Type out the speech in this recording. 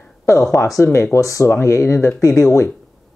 恶化，是美国死亡原因的第6位。